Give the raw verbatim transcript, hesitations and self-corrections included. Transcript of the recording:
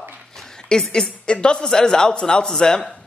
איז, איז, דאס וואס ער איז אלץ און אלץ איז אים.